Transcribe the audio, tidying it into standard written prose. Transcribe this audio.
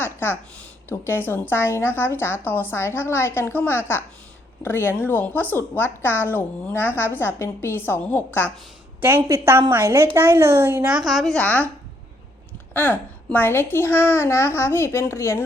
ทค่ะ ถูกใจสนใจนะคะพี่จ๋าต่อสายทักไลน์กันเข้ามาค่ะ เหรียญหลวงพ่อสุดวัดกาหลงนะคะพี่จ๋าเป็นปี 26 ค่ะ แจ้งปิดตามหมายเลขได้เลยนะคะพี่จ๋า อ่ะหมายเลขที่ 5 นะคะ พี่เป็นเหรียญ